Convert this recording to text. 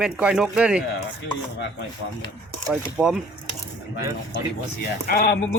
แม่นก้อยนกเด้อนี่ เออ คืออยู่ว่าก้อยปอมเด้อ ก้อยกะปอม มันว่านกเขาสิบ่เสีย เอา มึง